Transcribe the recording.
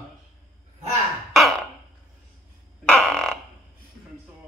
Ha!